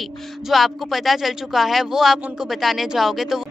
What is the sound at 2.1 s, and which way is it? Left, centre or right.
Speech, centre.